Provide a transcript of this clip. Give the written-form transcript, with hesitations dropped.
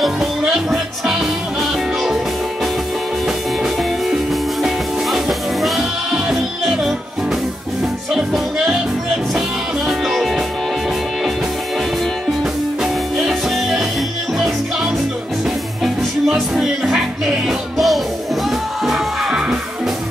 Telephone every time I know. I'm gonna write a letter, telephone every time I know. If she ain't in West Constance, she must be in Hackney or Bow.